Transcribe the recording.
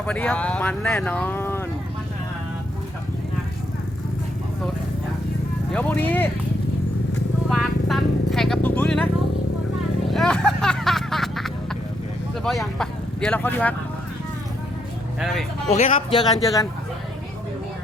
วันนี้ครับมันแน่นอน สด เดี๋ยวพรุ่งนี้ ฝากตันแข่งกับตุกตุ้ยด้วยนะ เรียบร้อยยังไปเดี๋ยวเราเข้าที่พัก ได้แล้วพี่ โอเคครับ เจอกันเจอกัน